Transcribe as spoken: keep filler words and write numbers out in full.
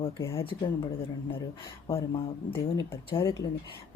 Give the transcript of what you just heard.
యాజకులను పడదురు అంటున్నారు. వారు మా దేవుని పరిచారకులని.